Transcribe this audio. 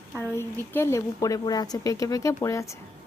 আর ওই দিকে লেবু পড়ে পড়ে আছে, পেকে পেকে পড়ে আছে।